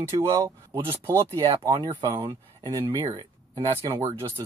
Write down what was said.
Too well, we'll just pull up the app on your phone and then mirror it, and that's going to work just as